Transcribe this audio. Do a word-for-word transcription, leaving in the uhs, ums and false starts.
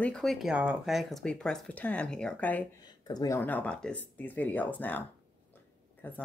Really quick, y'all, okay? Because we press for time here, okay? Because we don't know about this these videos now. Because